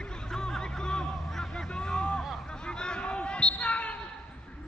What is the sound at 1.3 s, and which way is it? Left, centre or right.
Vehicle, centre.